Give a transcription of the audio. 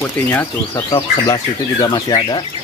Putihnya tuh stok sebelah situ juga masih ada.